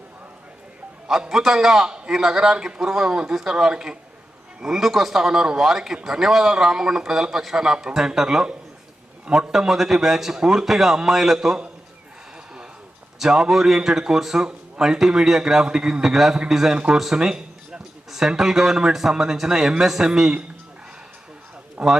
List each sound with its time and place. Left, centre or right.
1.3 s a man's voice: centre
9.5 s a man's voice: centre
13.1 s a man's voice: centre
21.8 s speech: right